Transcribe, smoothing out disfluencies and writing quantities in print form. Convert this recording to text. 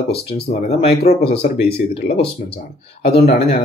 Questions എന്ന് പറയുന്നത് micro processor base ചെയ്തിട്ടുള്ള ക്വസ്റ്റ്യൻസ് ആണ്. അതുകൊണ്ടാണ് ഞാൻ